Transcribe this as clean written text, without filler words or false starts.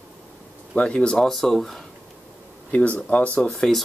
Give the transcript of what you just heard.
But he was also faced.